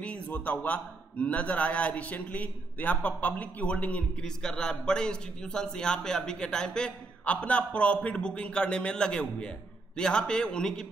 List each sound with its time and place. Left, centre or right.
0.0 s a man's voice: centre